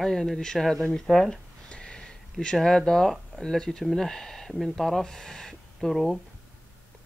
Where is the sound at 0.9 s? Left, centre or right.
Centre.